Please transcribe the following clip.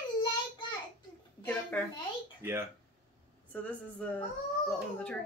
Get up there. Yeah. So this is the what one, the turkey.